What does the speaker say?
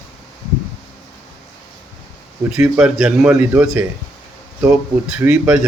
પૃથ્વી પર જન્મ લીધો છે, તો પૃથ્વી પર.